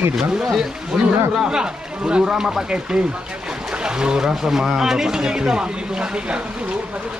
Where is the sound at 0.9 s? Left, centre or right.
Centre.